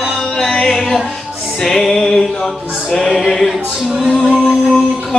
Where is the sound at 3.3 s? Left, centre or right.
Centre.